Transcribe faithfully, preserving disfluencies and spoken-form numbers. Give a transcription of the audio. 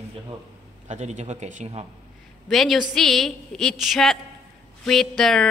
之后，它这里就会给信号。 When you see it chat with the.